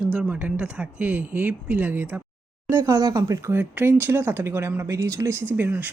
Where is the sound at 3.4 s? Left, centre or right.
Right.